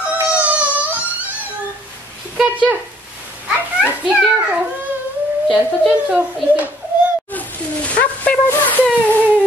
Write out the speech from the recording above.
She got you. Just be careful. Gentle, gentle, Ethan. Happy birthday!